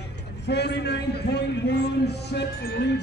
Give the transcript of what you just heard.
49.17 leads.